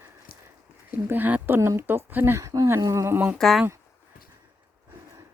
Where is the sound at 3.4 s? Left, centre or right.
Centre.